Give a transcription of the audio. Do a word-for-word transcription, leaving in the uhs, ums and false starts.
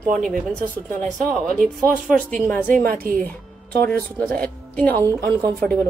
पर्ने भए पनि छ, सुत्नलाई छ। अलि फर्स्ट फर्स्ट दिनमा चाहिँ माथि चढेर सुत्न चाहिँ यति नै अनकम्फर्टेबल।